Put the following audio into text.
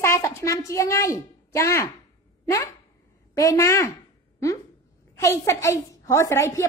40ឆ្នាំជាងហើយចាណាពេលណាហើយសិតអីរកសេរីភាព។